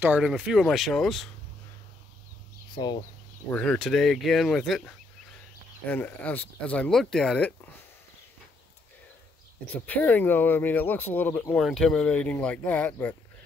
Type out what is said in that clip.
Starred in a few of my shows. So we're here today again with it. And as I looked at it, it's appearing though, I mean, it looks a little bit more intimidating like that, but